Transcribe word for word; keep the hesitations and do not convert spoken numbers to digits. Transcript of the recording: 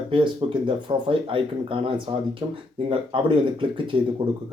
ഫേസ്ബുക്കിന്റെ profile icon കാണാൻ സാധിക്കും. നിങ്ങൾ അവിടെ ഒന്ന് ക്ലിക്ക് ചെയ്ത് കൊടുക്കുക.